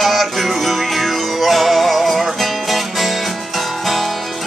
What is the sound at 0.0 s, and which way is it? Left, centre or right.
Music, centre.